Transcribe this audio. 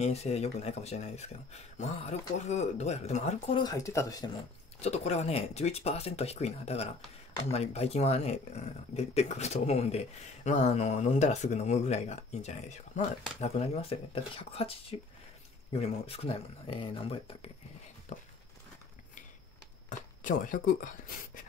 衛生良くないかもしれないですけど、まあ、アルコール、どうやろ。でもアルコールが入ってたとしても、ちょっとこれはね、11%低いな。だから、あんまりばい菌はね、出てくると思うんで、まあ、飲んだらすぐ飲むぐらいがいいんじゃないでしょうか。まあ、なくなりますよね。だって180よりも少ないもんな。何ぼやったっけ。あ、じゃあ100、